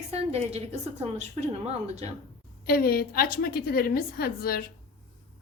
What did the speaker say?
80 derecelik ısıtılmış fırınıma alacağım. Evet, açma ketelerimiz hazır.